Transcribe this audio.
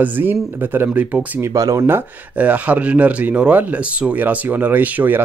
Resin በተለምዶ epoxy የሚባለውና hardener ይኖረዋል። እሱ የራሱ የሆነ ratio።